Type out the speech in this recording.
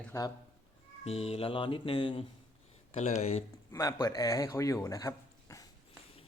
ครับ มีร้อนๆนิดนึง ก็เลยมาเปิดแอร์ให้เขาอยู่นะครับ